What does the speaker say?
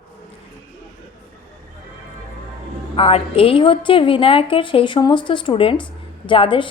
আর এই হচ্ছে বিনায়কের সেই সমস্ত স্টুডেন্টস যাদের।